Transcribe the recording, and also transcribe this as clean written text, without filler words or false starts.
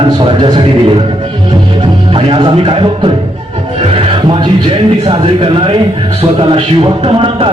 स्वराज्यासाठी दिले. आणि आज आम्ही काय बघतोय? माझी जयंती साजरी करणारे स्वतःला शिवभक्त म्हणतात.